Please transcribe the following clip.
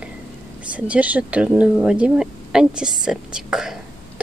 Содержит трудновыводимый антисептик.